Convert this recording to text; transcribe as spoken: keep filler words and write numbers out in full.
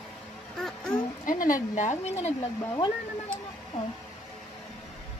Uh-uh. Ay, nalaglag? May nalaglag ba? Wala naman, anak ko.